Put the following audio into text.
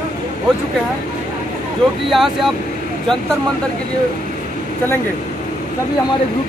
हो चुके हैं, जो कि यहाँ से आप जंतर मंतर के लिए चलेंगे। सभी हमारे ग्रुप।